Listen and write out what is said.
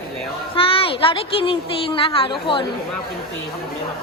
ใช่ เราได้กินจริง ๆนะคะ ทุกคน ผมมากินฟรีครับผมเนี่ย